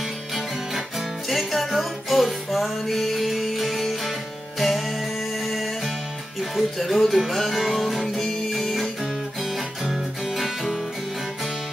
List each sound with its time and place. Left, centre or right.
1.3 s music: centre
6.5 s music: centre
8.2 s music: centre
9.8 s music: centre